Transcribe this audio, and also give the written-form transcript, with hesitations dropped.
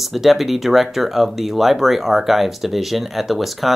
The deputy director of the Library Archives Division at the Wisconsin.